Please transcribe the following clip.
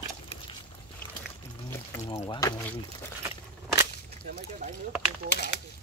Ngon quá rồi. Mấy cái bãi nước của cô.